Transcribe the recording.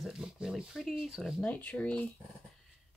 It looked really pretty, sort of naturey.